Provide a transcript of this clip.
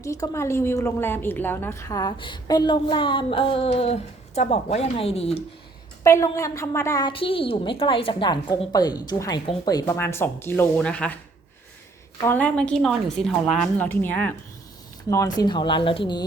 กี้ก็มารีวิวโรงแรมอีกแล้วนะคะ เป็นโรงแรม จะบอกว่ายังไงดี เป็นโรงแรมธรรมดาที่อยู่ไม่ไกลจากด่านกงเป่ย จูไห่กงเป่ยประมาณ 2 กิโลนะคะ ตอนแรกเมื่อกี้นอนอยู่ซินเฮาลันแล้วทีเนี้ย นอนซินเฮาลันแล้วทีนี้